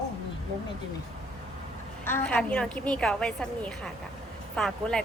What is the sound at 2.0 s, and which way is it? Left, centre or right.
A woman's voice, centre.